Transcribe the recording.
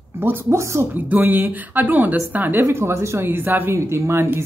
But what's up with Doyin? I don't understand. Every conversation he's having with a man is